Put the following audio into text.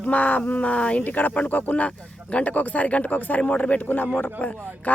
మా ఇంటికాడ పండుకోకున్నా గంటకొకసారి గంటకొకసారి మోటార్ పెట్టుకున్న మోటార్.